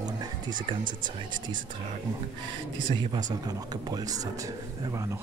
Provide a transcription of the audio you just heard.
Diese ganze Zeit diese tragen. Dieser hier war sogar noch gepolstert. Er war noch.